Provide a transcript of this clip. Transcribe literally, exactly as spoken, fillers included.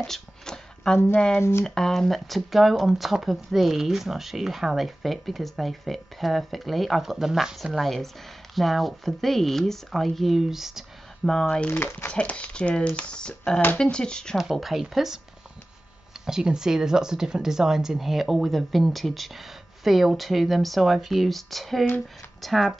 And then um, to go on top of these, and I'll show you how they fit because they fit perfectly, I've got the mats and layers. Now for these, I used my Textures uh, vintage travel papers. As you can see, there's lots of different designs in here, all with a vintage feel to them. So I've used two tabs.